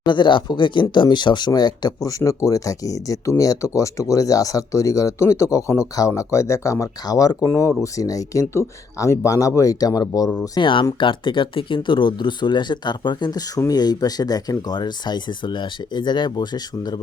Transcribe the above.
আপনাদের আপুকে কিন্তু আমি সবসময় একটা প্রশ্ন করে থাকি যে তুমি এত কষ্ট করে যে আচার তৈরি করো, তুমি তো কখনো খাও না। কয় দেখো আমার খাওয়ার কোনো রুচি নাই, কিন্তু আমি বানাবো এইটা আমার বড় রুচি। আম কাটতে কাটতে কিন্তু রৌদ্র চলে আসে। তারপর কিন্তু সুমি এই পাশে দেখেন ঘরের সাইজে চলে আসে। এই জায়গায় বসে সুন্দর।